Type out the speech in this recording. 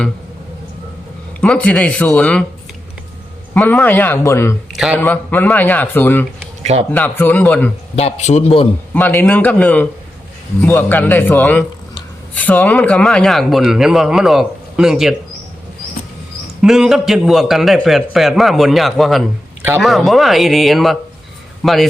มันสิได้ศูนย์ มันมายากบน ครับ เห็นบ่มันมายากศูนย์ ครับ ดับศูนย์บน ดับศูนย์บน มันได้หนึ่งกับหนึ่งบวกกันได้สอง สองมันก็มายากบน เห็นบ่มันออก 17 1 กับ 7 บวกกันได้ 8 8 มาบนยากว่าหัน ครับ มาบ่มาอีหลีเห็นบ่บัดนี้